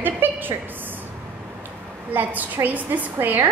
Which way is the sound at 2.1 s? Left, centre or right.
Right.